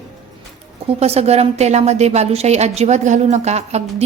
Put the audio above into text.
खूप असं गरम तेलामध्ये बालुशाही अजिबात घालू नका, अगदी.